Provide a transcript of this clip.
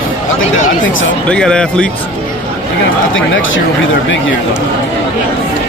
I think so. They got athletes. I think next year will be their big year, though.